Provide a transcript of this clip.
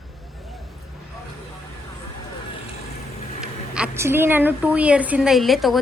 Actually ನಾನು 2 ಇಯರ್ಸಿಂದ ಇಲ್ಲೇ.